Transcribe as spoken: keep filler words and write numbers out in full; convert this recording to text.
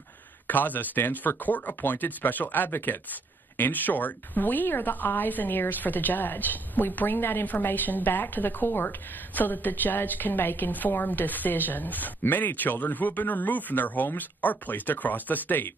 CASA stands for Court-Appointed Special Advocates. In short, we are the eyes and ears for the judge. We bring that information back to the court so that the judge can make informed decisions. Many children who have been removed from their homes are placed across the state.